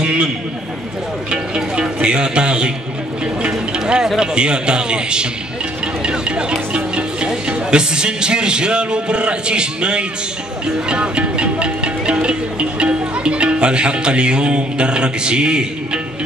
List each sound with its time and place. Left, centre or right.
1.3 s speech: centre
3.4 s a sound: centre
4.2 s a man's voice: centre
6.0 s music: centre
6.7 s speech: centre